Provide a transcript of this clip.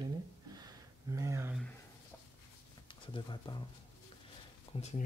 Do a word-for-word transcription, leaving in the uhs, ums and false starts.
Gêner, mais euh, ça devrait pas continuer.